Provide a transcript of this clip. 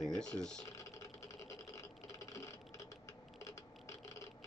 This is.